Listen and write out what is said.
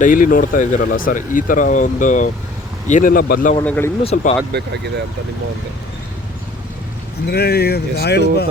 Daily ನೋಡ್ತಾ ಇದ್ದೀರಲ್ಲ sir, ಈ ಥರ ಒಂದು ಏನೆಲ್ಲ ಬದಲಾವಣೆಗಳು ಇನ್ನೂ ಸ್ವಲ್ಪ ಆಗಬೇಕಾಗಿದೆ ಅಂತ ನಿಮ್ಮ ಒಂದು ಅಂದರೆ ಎಷ್ಟು?